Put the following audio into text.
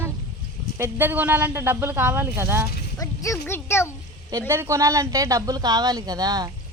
పెద్దది కొనాలంటే డబ్బులు కావాలి కదా. పెద్దది కొనాలంటే డబ్బులు కావాలి కదా.